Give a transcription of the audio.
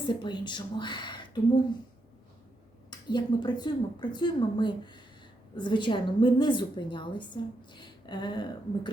Все по-іншому. Тому як ми працюємо? Працюємо ми, звичайно, ми не зупинялися. Ми